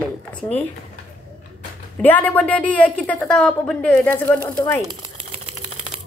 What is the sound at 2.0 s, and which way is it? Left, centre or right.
A woman's voice, centre.